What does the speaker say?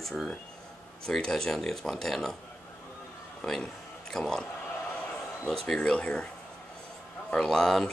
For 3 touchdowns against Montana. I mean, come on. Let's be real here. Our line.